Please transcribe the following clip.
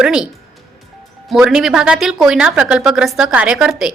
मोरणी विभागातील कोयना प्रकल्पग्रस्त कार्यकर्ते.